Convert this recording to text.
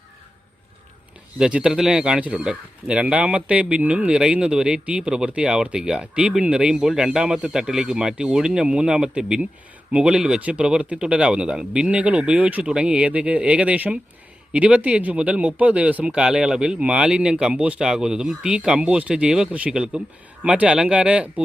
ഇത് ചിത്രത്തിൽ കാണിച്ചിട്ടുണ്ട്. രണ്ടാമത്തെ ബിന്നും നിറയുന്നതുവരെ ടീ പ്രവൃത്തി ആവർത്തിക്കുക. ടീ ബിൻ നിറയുമ്പോൾ രണ്ടാമത്തെ തട്ടിലേക്ക് മാറ്റി ഒഴിഞ്ഞ മൂന്നാമത്തെ ബിൻ മുകളിൽ വെച്ച് പ്രവൃത്തി തുടരാവുന്നതാണ്. ബിന്നുകൾ ഉപയോഗിച്ച് തുടങ്ങി ഏകദേശം 25 മുതൽ 30 ദിവസം കാലയളവിൽ മാലിന്യം കമ്പോസ്റ്റ് ആകുന്നതും ടീ കമ്പോസ്റ്റ് ജൈവകൃഷികൾക്കും മറ്റ് അലങ്കാര.